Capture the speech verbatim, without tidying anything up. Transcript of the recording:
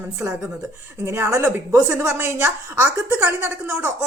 മനസ്സിലാക്കുന്നത്. ഇങ്ങനെയാണല്ലോ big boss എന്ന് പറഞ്ഞു കഴിഞ്ഞാൽ. അകത്ത് കളി നടക്കുന്നതോടോ.